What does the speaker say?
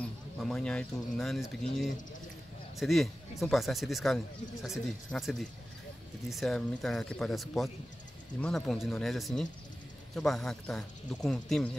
Mamanya itu nangis begini, sedih, sumpah saya sedih sekali, saya sedih, sangat sedih. Jadi saya minta kepada support dimanapun di Indonesia sini, coba kita dukung tim.